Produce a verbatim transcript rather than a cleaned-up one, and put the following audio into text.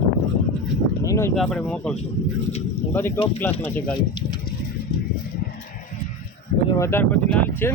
એનો જ આપણે મોકલશું. બધી ટોપ ક્લાસમાં છે ગાયો. બધી વધારે પડતી લાલ છે.